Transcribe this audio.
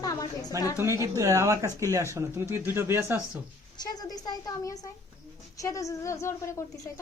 আমার হয়েছে। মানে তুমি কি আমার কাছে কিলে আসো না? তুমি কি দুটো বিয়ে চাচ্ছ? সে যদি চাই তো আমিও চাই, সে তো জোর করে করতে চাই।